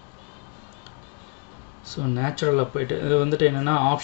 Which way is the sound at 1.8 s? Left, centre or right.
Centre.